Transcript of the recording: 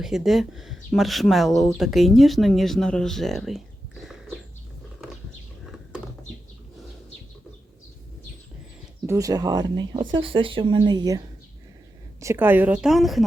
Іде маршмеллоу, такий ніжно-ніжно-рожевий. Дуже гарний. Оце все, що в мене є. Чекаю ротанг.